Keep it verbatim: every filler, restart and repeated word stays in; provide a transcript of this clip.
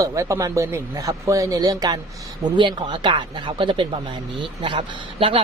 ปิดไว้ประมาณเบอร์หนึ่งนะครับเพื่อในเรื่องการหมุนเวียนของอากาศนะครับ ก็จะเป็นประมาณนี้นะครับหลัก